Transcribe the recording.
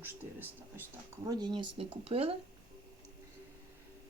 400. Ось так. Вроді ніц не купили.